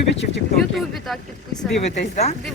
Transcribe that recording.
Чи в Тіктокі? В Ютубі так підписано. Дивитесь, да?